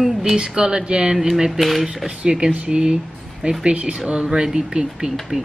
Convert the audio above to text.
This collagen in my face, as you can see, my face is already pink, pink, pink.